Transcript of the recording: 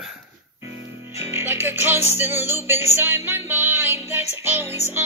Like a constant loop inside my mind that's always on.